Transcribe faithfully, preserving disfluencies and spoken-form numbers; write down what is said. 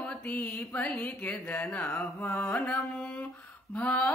పలికెదనాహ్వానము. భా.